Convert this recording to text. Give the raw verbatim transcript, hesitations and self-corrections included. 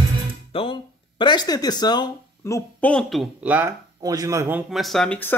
Então, prestem atenção no ponto lá onde nós vamos começar a mixar.